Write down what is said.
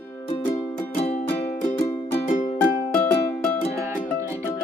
নতুন একটা।